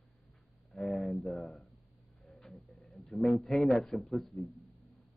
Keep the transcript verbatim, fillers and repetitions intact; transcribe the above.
And, uh, and, and to maintain that simplicity.